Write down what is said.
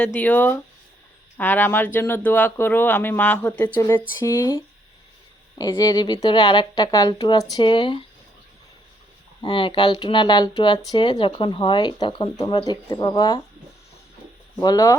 দিও আর আমার জন্য দোয়া করো, আমি মা হতে চলেছি। এই যে এর ভিতরে আর একটা কালটু আছে, হ্যাঁ কালটু না লালটু আছে, যখন হয় তখন তোমরা দেখতে পাবা। বলো।